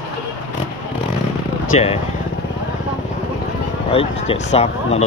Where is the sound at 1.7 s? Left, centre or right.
Left.